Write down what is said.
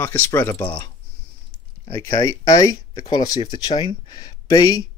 Like a spreader bar. Okay, A, the quality of the chain. B,